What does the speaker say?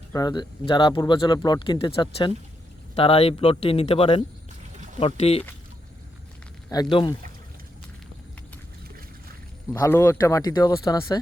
আপনারা যারা পূর্বাচলে প্লট কিনতে চাচ্ছেন তারা এই প্লটটি নিতে পারেন। প্লটটি একদম ভালো একটা মাটিতে অবস্থান আছে।